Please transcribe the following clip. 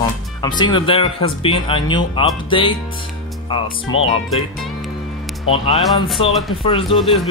I'm seeing that there has been a new update, a small update on island, so let me first do this.